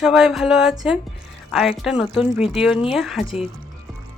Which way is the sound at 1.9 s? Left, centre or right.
Left.